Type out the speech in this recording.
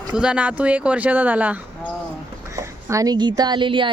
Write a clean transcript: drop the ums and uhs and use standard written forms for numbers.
तुझा नातू 1 वर्षाचा झाला आणि गीता आलेली आहे.